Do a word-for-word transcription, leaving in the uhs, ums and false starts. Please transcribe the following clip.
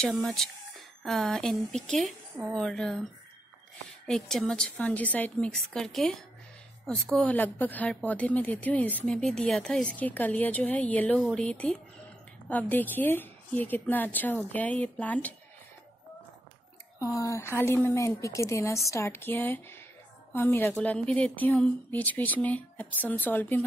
चम्मच N P के और एक चम्मच फंजीसाइड मिक्स करके उसको लगभग हर पौधे में देती हूँ। इसमें भी दिया था, इसकी कलियाँ जो है येलो हो रही थी। अब देखिए ये कितना अच्छा हो गया है ये प्लांट। और हाल ही में मैं N P के देना स्टार्ट किया है और मिराकुलान भी देती हूँ बीच बीच में, एप्सम सॉल्ट भी।